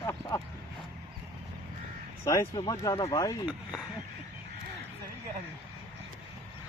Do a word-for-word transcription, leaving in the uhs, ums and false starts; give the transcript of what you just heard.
Size पे मत जाना भाई। सही कह रहे।